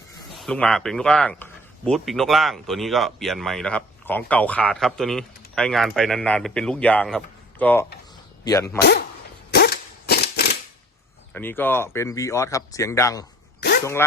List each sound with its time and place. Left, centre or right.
0.3 s a man's voice: centre
8.8 s speech: left
9.5 s a sound: left
11.3 s speech: centre